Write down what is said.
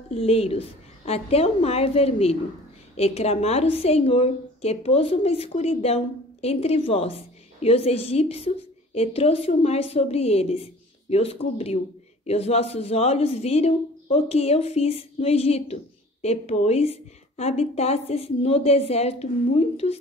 Leiros, até o Mar Vermelho. E clamar o Senhor, que pôs uma escuridão entre vós e os egípcios, e trouxe o mar sobre eles, e os cobriu. E os vossos olhos viram o que eu fiz no Egito. Depois habitastes no deserto muitos.